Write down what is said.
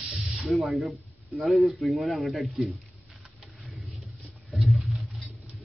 ഇവന് ഭയങ്കര എന്നാലും സ്പ്രിങ് പോലെ അങ്ങോട്ട് അടിക്കുന്നു.